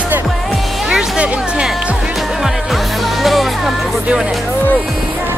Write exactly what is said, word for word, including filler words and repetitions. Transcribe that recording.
Here's the intent. Here's what we want to do, and I'm a little uncomfortable doing it.